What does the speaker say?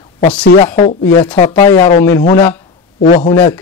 والصياح يتطاير من هنا وهناك.